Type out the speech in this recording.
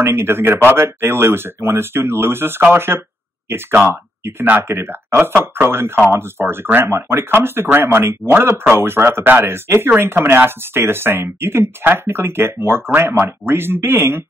It doesn't get above it, they lose it. And when the student loses a scholarship, it's gone. You cannot get it back. Now let's talk pros and cons as far as the grant money. When it comes to grant money, one of the pros right off the bat is if your income and assets stay the same, you can technically get more grant money. Reason being,